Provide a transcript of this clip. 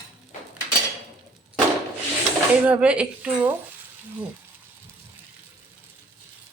এইভাবে একটু।